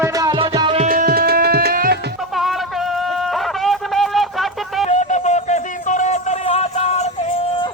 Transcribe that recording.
نہال ہو جاوے۔ مالک روز میلے سچ تے ڈبو کے سی ترے دریا ٹال کے۔